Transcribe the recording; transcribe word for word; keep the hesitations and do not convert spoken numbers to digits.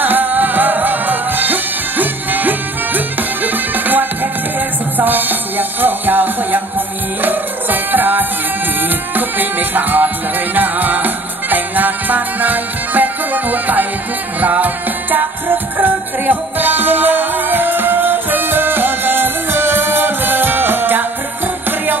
วันเพ็ญเดือนสิบสองเสียงกลองยาวก็ยังคงมีสงกรานต์อีกทีทุกปีไม่ขาดเลยนะ แต่งงานบ้านในแม่ครัวหัวไปทุกราวจะครึกครื้นเกลียวกราว จะครึกครื้นเกลียว